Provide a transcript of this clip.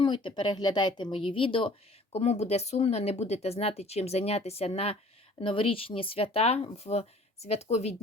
Переглядайте мої відео. Кому буде сумно, не будете знати, чим зайнятися на новорічні свята в святкові дні.